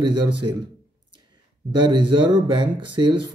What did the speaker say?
Reserve sale. The Reserve Bank sales.